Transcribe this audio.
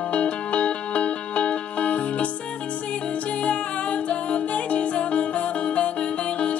Ik zeg, ik zie dat je houdt, dan weet je zelf nog wel voor welke wereld.